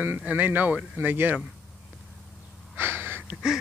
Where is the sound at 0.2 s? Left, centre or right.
Right.